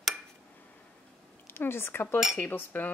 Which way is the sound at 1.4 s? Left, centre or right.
Left.